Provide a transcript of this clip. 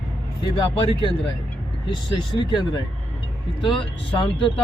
हे व्यापारी केंद्र आहे, हे शैक्षणिक केंद्र आहे. इथं शांतता.